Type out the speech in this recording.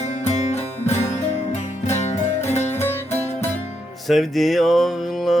Sevdi ağlar.